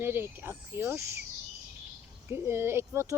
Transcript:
Dönerek akıyor. Ekvator.